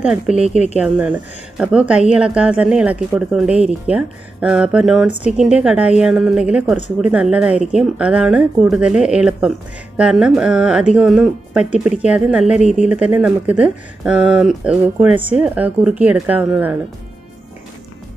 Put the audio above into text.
അടുപ്പിലേക്ക് വെക്കാവുന്നതാണ്. അപ്പോൾ കൈ ഇളക്കാതെ തന്നെ ഇളക്കി കൊടുത്തുകൊണ്ടേ ഇരിക്കുക. അപ്പോൾ നോൺ സ്റ്റിക്കിന്റെ കടായി ആണെന്നുണ്ടെങ്കിൽ കുറച്ചുകൂടി നല്ലതായിരിക്കും. അതാണ് കൂടുതൽ എളുപ്പം. കാരണം അധികമൊന്നും പറ്റി പിടിക്കാതെ നല്ല രീതിയിൽ തന്നെ നമുക്കിത് കുഴച്ച് കുറുക്കിയെടുക്കാവുന്നതാണ്.